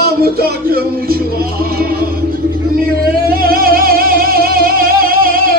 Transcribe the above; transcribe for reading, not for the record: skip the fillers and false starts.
Так мучила.